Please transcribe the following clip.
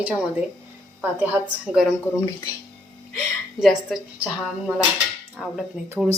याच्यामध्ये पाहते, हाच गरम करून घेते. जास्त चहा मला आवडत नाही, थोडंसं.